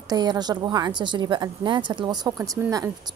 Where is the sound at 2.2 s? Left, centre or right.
Right.